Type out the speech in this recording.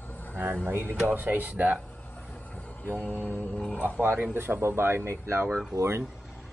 Yan, mahilig ako sa isda. Yung aquarium ko sa baba ay may flower horn.